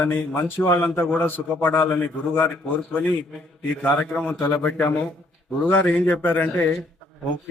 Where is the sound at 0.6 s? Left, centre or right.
Left.